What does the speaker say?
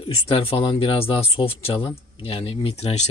Üstler falan biraz daha soft çalın. Yani midrange.